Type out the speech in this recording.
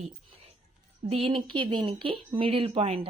దీనికి దీనికి middle point.